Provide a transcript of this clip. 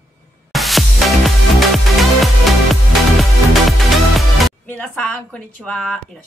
皆さん、こんにちは。いらっ